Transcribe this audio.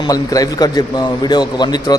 మళ్ళీ మీకు rifle card video ఒక 1 వీక్ తర్వాత.